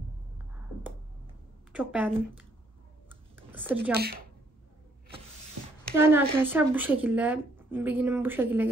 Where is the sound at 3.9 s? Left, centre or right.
Right.